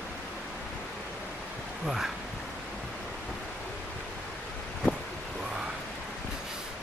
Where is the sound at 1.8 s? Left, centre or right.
Centre.